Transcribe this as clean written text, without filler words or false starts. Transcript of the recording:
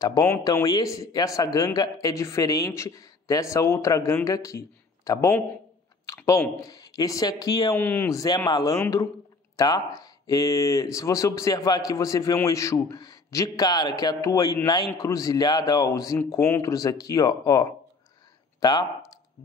Tá bom? Então essa ganga é diferente dessa outra ganga aqui, tá bom? Bom, esse aqui é um Zé Malandro, tá? Se você observar aqui, você vê um Exu de cara que atua aí na encruzilhada, ó, os encontros aqui, ó, tá?